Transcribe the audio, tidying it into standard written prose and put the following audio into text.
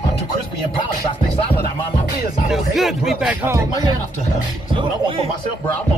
I'm too crispy and polished. I stay solid. I mind my business. Feels good to be back home, I take my hat off to hustlers. What I want for myself, bro, I want.